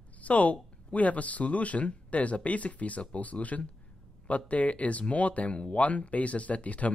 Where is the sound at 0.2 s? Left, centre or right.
Left.